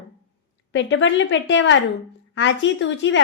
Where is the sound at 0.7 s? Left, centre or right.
Left.